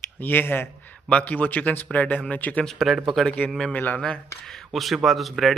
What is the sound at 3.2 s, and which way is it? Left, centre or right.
Speech, centre.